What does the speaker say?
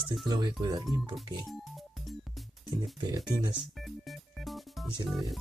Este te lo voy a cuidar bien porque tiene pegatinas y se le